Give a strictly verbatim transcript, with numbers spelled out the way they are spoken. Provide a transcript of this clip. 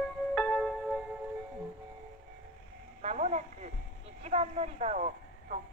まもなくいちばん乗り場を。